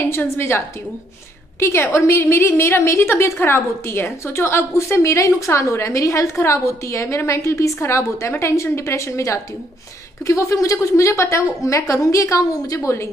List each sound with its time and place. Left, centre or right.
0.0 s a woman's voice: left